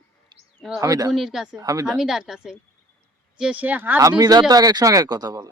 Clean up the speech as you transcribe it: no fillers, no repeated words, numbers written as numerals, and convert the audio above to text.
হামিদা। বোনের কাছে, হামিদা। হামিদার কাছে, যে সে হাত ধুইছিল। হামিদা তো এক এক সময় এক কথা বলে।